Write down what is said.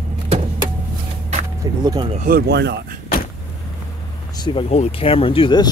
Take a look under the hood, why not? Let's see if I can hold the camera and do this.